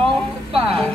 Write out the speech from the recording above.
5.